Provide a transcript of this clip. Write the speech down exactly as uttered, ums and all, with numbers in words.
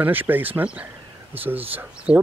Finished basement. This is four.